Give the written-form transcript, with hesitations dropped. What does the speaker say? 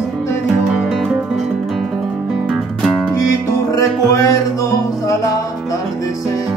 De Dios y tus recuerdos al atardecer.